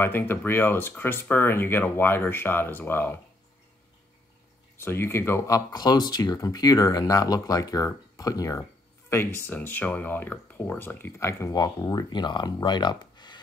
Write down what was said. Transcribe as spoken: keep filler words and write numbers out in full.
I think the Brio is crisper and you get a wider shot as well. So you can go up close to your computer and not look like you're putting your face and showing all your pores. Like you, I can walk, you know, I'm right up.